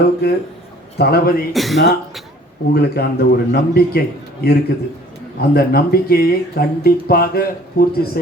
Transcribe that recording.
அளவுக்கு தளபதினா உங்களுக்கு அந்த ஒரு நம்பிக்கை இருக்குது. அந்த நம்பிக்கையை கண்டிப்பாக பூர்த்தி.